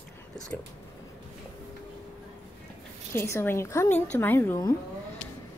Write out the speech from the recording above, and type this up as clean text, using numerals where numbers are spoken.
Let's go. Okay, so when you come into my room,